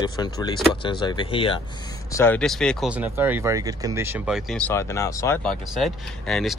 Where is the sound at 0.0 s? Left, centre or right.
Centre.